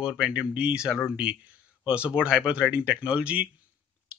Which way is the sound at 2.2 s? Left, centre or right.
Centre.